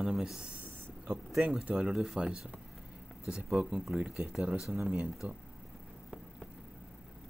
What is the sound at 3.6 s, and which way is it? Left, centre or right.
Speech, centre.